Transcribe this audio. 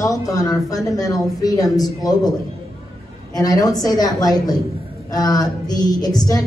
On our fundamental freedoms globally. And I don't say that lightly. The extent